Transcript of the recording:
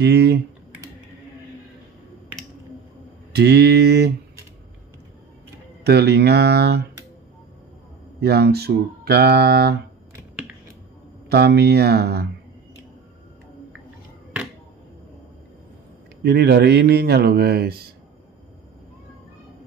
Di telinga yang suka Tamiya. Ini dari ininya loh guys.